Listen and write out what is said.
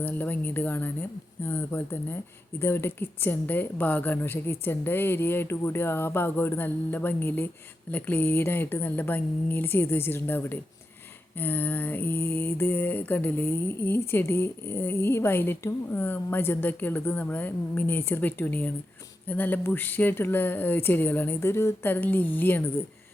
നല്ല ഭംഗിയുണ്ട് കാണാൻ. അതുപോലെ തന്നെ ഇത് അവരുടെ കിച്ചണിന്റെ ഭാഗമാണ്. പക്ഷേ കിച്ചണിന്റെ ഏരിയ ആയിട്ട് കൂടി ആ ഭാഗം ഒരു നല്ല ഭംഗിയിൽ നല്ല ക്ലീനായിട്ട് നല്ല ഭംഗിയിൽ ചെയ്ത് വെച്ചിട്ടുണ്ട് അവിടെ. ഇത് കണ്ടില്ലേ, ഈ ചെടി, ഈ വയലറ്റും മജന്തൊക്കെ ഉള്ളത് നമ്മുടെ മിനിയേച്ചർ പെറ്റൂണിയാണ്. അത് നല്ല ബുഷിയായിട്ടുള്ള ചെടികളാണ്. ഇതൊരു തരം ലില്ലിയാണിത്.